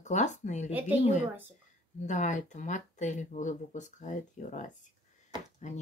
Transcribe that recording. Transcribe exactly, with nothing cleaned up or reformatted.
Классные, любимые. Это Юрасик. Да, это Маттель выпускает Юрасик. Они.